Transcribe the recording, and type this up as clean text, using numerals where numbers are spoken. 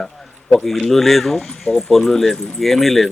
ఒక ఇల్లు లేదు, ఒక పొల్లు లేదు, ఏమీ లేదు.